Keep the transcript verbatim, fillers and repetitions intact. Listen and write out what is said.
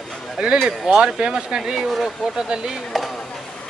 ಅಲ್ಲಿ ಭಾರಿ ಫೇಮಸ್ ಕಣ್ರಿ ಇವರು ಫೋಟೋದಲ್ಲಿ.